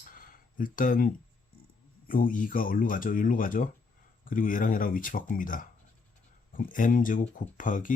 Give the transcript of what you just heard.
일단 요 2가 어디로 가죠? 여기로 가죠. 그리고 얘랑 얘랑 위치 바꿉니다. 그럼 m제곱 곱하기.